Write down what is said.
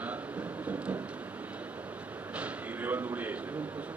ఈ రేవంత్ కూడా చేసిన.